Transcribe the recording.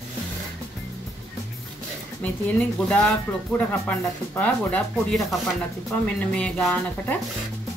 මේ තියෙන්නේ ගොඩාක් ලොකුවට කපන්නත් එපා, ගොඩාක් පොඩියට කපන්නත් එපා. මෙන්න මේ ගානකට.